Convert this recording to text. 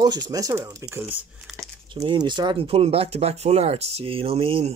Cautious mess around because, I mean, you're starting pulling back to back full arts, you know what I mean?